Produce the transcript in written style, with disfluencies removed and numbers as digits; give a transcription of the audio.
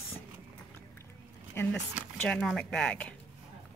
In this ginormic bag.